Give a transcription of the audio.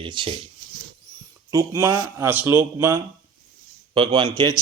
છે. ટૂંકમાં આ શ્લોકમાં ભગવાન કહે.